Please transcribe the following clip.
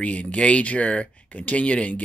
Re-engage her, continue to engage.